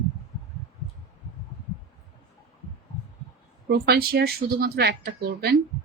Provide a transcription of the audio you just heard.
Profile share শুধুমাত্র একটা করবেন।